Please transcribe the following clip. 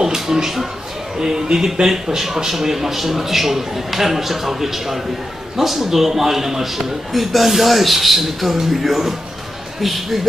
Olduk, konuştuk. Dedi Bentbaşı Paşabayır maçları müthiş olur dedi. Her maçta kavga çıkar dedi. Nasıldı o mahalle maçları? Ben daha eskisini tabii biliyorum. Biz bir